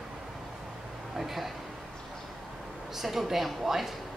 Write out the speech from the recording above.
Okay, settle down, white.